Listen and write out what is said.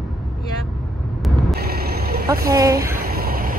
Yep. Okay.